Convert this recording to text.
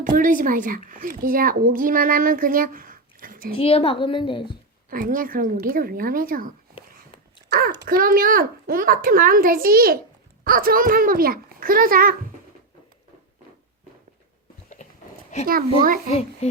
부르지 말자. 이제 오기만 하면 그냥 뒤에 박으면 되지. 아니야, 그럼 우리도 위험해져. 아, 그러면 엄마한테 말하면 되지. 어, 좋은 방법이야. 그러자. 야, 뭐해?